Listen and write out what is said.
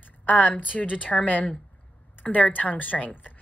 to determine their tongue strength.